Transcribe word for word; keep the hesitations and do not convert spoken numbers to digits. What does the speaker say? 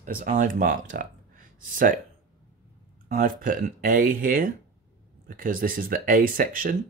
As I've marked up. So I've put an A here because this is the A section.